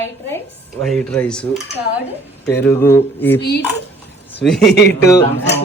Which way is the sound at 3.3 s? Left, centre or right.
Left.